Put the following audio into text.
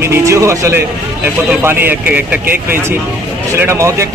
আমি নিজেও আসলে এক বোতল পানি, একটা কেক পেয়েছি। আসলে এটা মহতি একটা।